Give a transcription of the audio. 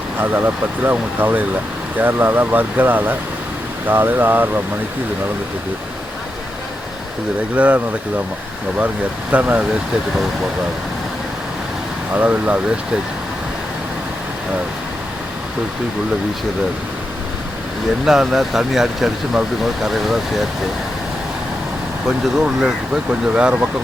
அதெல்லாம் பற்றிலாம் அவங்களுக்கு கவலை இல்லை. கேரளாவில் வர்கலாவில் காலையில் 6:30 மணிக்கு இது நடந்துட்டுருக்கு. இது ரெகுலராக நடக்குதாம்மா. இங்கே பாருங்கள் எத்தனை வேஸ்டேஜ் போடுறாரு, அளவில்லா வேஸ்டேஜ் தூக்கி தூக்கி உள்ளே வீசிடுறாரு. இது என்னன்னா தண்ணி அடித்து அடித்து மறுபடியும் கரையில் தான் சேர்த்து கொஞ்சம் தூரம் உள்ளே எடுத்து போய் கொஞ்சம் வேறு பக்கம்.